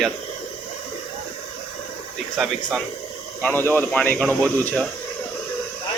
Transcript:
રિક્ષા બિક્ષા ઘણું જોવો તો પાણી ઘણું બધું છે.